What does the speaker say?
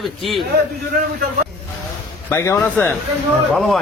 ভাই কেমন আছেন? ভালো।